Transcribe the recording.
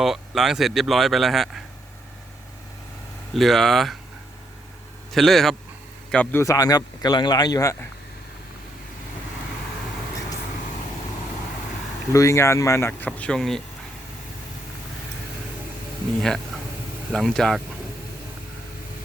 ล้างเสร็จเรียบร้อยไปแล้วฮะ เหลือ เทเลอร์ครับ กับดูซานครับกำลังล้างอยู่ฮะ ลุยงานมาหนักครับช่วงนี้ นี่ฮะ หลังจาก